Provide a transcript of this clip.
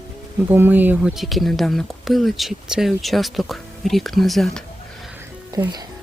Бо ми його тільки недавно купили, чи цей участок рік назад. Та й